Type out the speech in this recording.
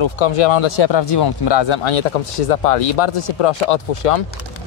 Że ja mam dla ciebie prawdziwą tym razem, a nie taką, co się zapali. I bardzo cię proszę, otwórz ją.